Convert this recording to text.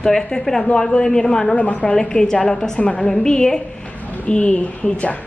Todavía estoy esperando algo de mi hermano, lo más probable es que ya la otra semana lo envíe y ya.